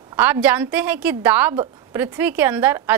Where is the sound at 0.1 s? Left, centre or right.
Centre.